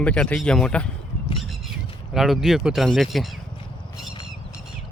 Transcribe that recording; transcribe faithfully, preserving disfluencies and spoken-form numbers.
બચ્ચા થઈ ગયા મોટા. રાડું દે કૂતરાને દેખી.